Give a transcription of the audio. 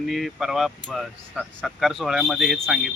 परवा सत्कार सोहळ्यामध्ये हेच सांगितलं.